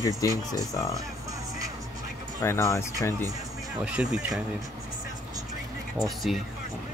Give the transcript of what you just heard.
Things is right now it's trending, or it should be trending. We'll see.